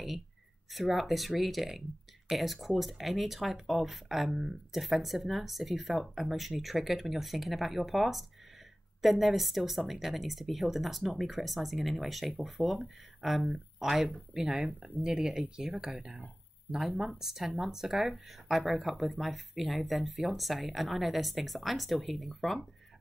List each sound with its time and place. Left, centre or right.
0.7 s speech: centre
14.5 s speech: right
15.0 s speech: centre